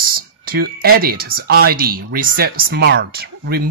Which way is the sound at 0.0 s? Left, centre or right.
Right.